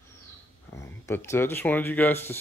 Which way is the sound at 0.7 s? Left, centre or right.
Centre.